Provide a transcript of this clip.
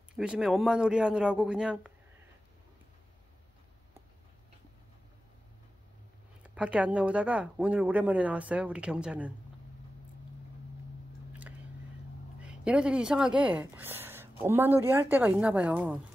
요즘에 엄마 놀이 하느라고 그냥 밖에 안 나오다가 오늘 오랜만에 나왔어요. 우리 경자는. 얘네들이 이상하게 엄마 놀이 할 때가 있나 봐요.